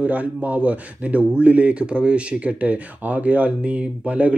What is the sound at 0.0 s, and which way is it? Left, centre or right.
Speech, right.